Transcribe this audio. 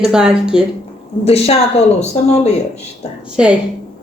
Belki. Dışarıda olursan oluyor işte. Şey.